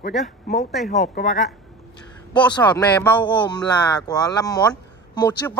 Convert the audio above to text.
Có nhá, mẫu tay hộp các bác ạ. Bộ sản phẩm này bao gồm là có 5 món, một chiếc.